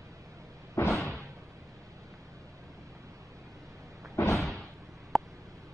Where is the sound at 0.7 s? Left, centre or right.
Left.